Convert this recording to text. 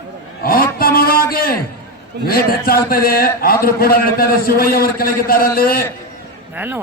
ಉತ್ತಮವಾಗಿ ವೇಟ್ ಹೆಚ್ಚಾಗ್ತಾ ಇದೆ, ಆದ್ರೂ ಕೂಡ ನಡೀತಾ ಇದೆ. ಶಿವಯ್ಯ ಅವರು ಕೆಳಗಿದ್ದಾರೆ ಅಲ್ಲಿ.